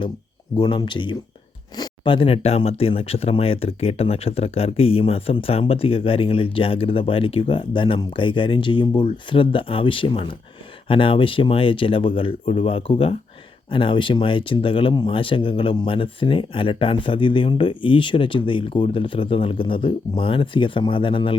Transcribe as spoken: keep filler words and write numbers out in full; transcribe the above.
ഗുണം ചെയ്യും. പതിനെട്ടാമത്തെ നക്ഷത്രമായ തൃക്കേട്ട നക്ഷത്രക്കാർക്ക് ഈ മാസം സാമ്പത്തിക കാര്യങ്ങളിൽ ജാഗ്രത പാലിക്കുക. ധനം കൈകാര്യം ചെയ്യുമ്പോൾ ശ്രദ്ധ ആവശ്യമാണ്. അനാവശ്യമായ ചെലവുകൾ ഒഴിവാക്കുക. അനാവശ്യമായ ചിന്തകളും ആശങ്കകളും മനസ്സിനെ അലട്ടാൻ സാധ്യതയുണ്ട്. ഈശ്വര ചിന്തയിൽ കൂടുതൽ ശ്രദ്ധ നൽകുന്നത് മാനസിക സമാധാനം നൽകും.